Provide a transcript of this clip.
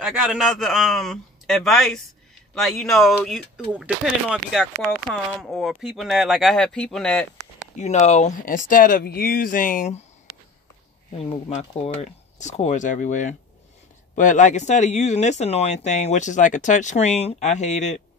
I got another advice. Like, you know, you depending on if you got Qualcomm or PeopleNet, like I have PeopleNet, you know, instead of using, let me move my cord. It's cords everywhere. But like instead of using this annoying thing, which is like a touch screen, I hate it.